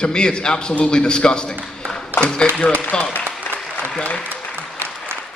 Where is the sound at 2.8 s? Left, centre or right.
Left.